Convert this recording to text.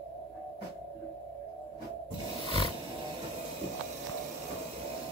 (no speech)